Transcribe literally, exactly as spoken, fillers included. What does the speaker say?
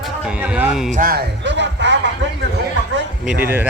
อืม ใช่ หรือว่าตาหมักลุกเนี่ยถุงหมักลุก มีดีเด